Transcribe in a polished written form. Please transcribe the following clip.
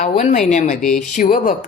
श्रावण महिन्यामध्ये शिवभक्त.